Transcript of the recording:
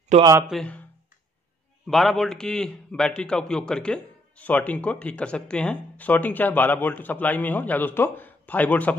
तो आप 12 वोल्ट की बैटरी का उपयोग करके शॉर्टिंग को ठीक कर सकते हैं। शॉर्टिंग चाहे 12 वोल्ट सप्लाई में हो या दोस्तों 5 वोल्ट।